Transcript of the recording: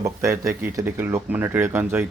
बघता येते की इथे देखील लोकमान्य टिळकांचा.